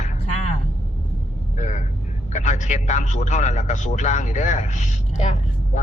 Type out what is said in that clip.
ค่ะ เออกันให้เทศตามสูตรเท่านั้นล่ะกับสูตรล่างนี่เด้อ จ้ะ ว่